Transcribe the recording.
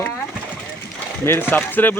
మీరు సబ్స్క్రైబ్.